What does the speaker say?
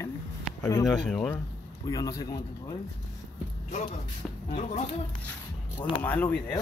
Ahí viene la señora. Pues yo no sé cómo te soy. ¿Tú lo conoces? Pues nomás en los videos.